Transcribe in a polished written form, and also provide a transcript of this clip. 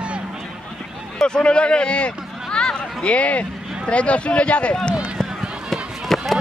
2, 1, Jagger. 10, 3, 2, 1, Jagger.